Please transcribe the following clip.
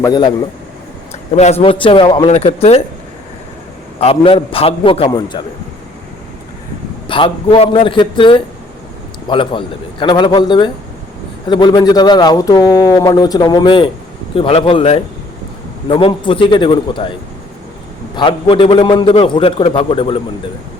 বাজে লাগলো। এবার আসবো হচ্ছে আপনার ক্ষেত্রে আপনার ভাগ্য কেমন যাবে। ভাগ্য আপনার ক্ষেত্রে ভালো ফল দেবে। কেন ভালো ফল দেবে? হয়তো বলবেন যে দাদা রাহু তো মানে হচ্ছে নবমে, কি ভালো ফল দেয়? নবম পতিকে দেখুন কোথায়, ভাগ্য ডেভেলপমেন্ট দেবে, হুটহাট করে ভাগ্য ডেভেলপমেন্ট দেবে।